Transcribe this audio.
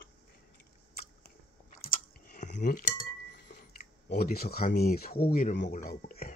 응? 어디서 감히 소고기를 먹으려고 그래.